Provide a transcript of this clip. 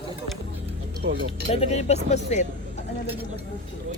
Dagdagan yung basbasit. Ano lang yung basbasit?